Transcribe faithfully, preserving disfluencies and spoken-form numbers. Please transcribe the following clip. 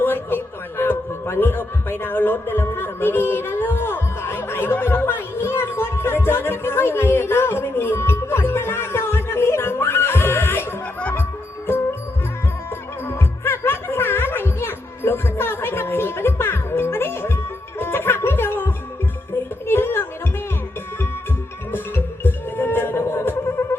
ให้ติ๊บมัน วันนี้เอาไปดาวน์รถได้แล้วมั้ง ขับดีๆนะลูก สายไหนก็ไม่รู้ สมัยเนี้ยคนขับ แล้วจะเจอ รถ น้ำค้างยังไงอะตังค์ก็ไม่มี กฎจราจรนะพี่ มีตังค์ไหม ขับรถภาษาอะไรเนี่ย รถคันนั้น สอบไปขับขี่มาหรือเปล่ามานี่จะขับให้ดู นี่เรื่องเลยนะแม่ แล้วจะเจอน้ำค้าง